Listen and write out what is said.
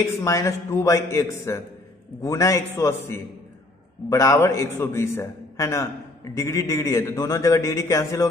X minus 2 by x गुना 180 बराबर 120 है, है ना। डिग्री डिग्री है तो दोनों जगह डिग्री कैंसिल हो।